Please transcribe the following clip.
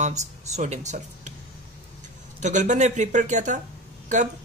Sodium sulphate. तो गल्बर ने prepare किया था कब?